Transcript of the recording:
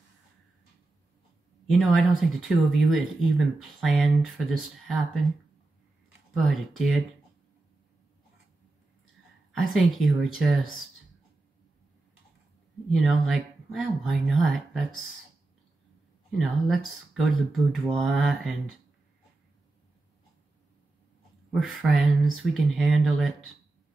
You know, I don't think the two of you had even planned for this to happen, but it did. I think you were just, you know, like, well, why not? Let's, you know, let's go to the boudoir and we're friends. We can handle it.